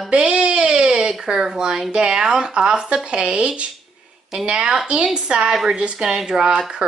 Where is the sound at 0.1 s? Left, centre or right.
Centre.